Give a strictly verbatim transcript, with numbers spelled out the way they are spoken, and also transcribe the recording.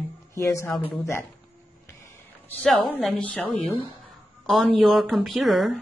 Here's how to do that. So let me show you. On your computer,